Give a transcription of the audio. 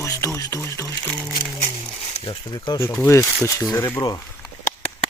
Дусь, дусь, дусь, дусь, дусь. Я ж тобі кажу, Як що вискочило. серебро.